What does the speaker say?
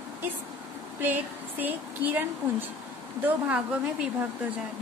इस प्लेट से किरण पुंज दो भागों में विभक्त हो जाए।